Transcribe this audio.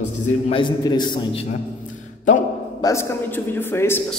Dizer, mais interessante, né? Então, basicamente o vídeo foi esse, pessoal.